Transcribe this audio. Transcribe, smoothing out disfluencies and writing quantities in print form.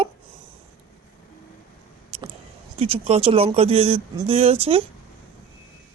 কিছু কাঁচা লঙ্কা দিয়ে দিয়েছি।